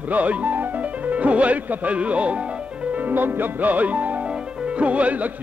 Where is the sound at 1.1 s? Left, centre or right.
Right.